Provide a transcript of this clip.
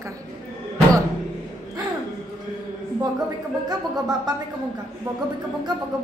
କୁହ। ବଗ ବେକ ବଙ୍କା, ବଗ ବାପା ବେକ ବଙ୍କା, ବଗ ବେକ ବଙ୍କା, ବଗ।